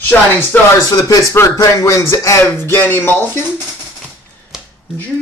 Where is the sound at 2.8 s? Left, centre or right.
Left.